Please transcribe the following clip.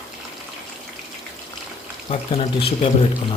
పక్కన tissue paper పెట్టుకున్నాను.